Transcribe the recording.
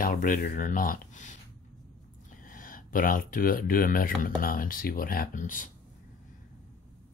Calibrated or not. But I'll do a measurement now and see what happens.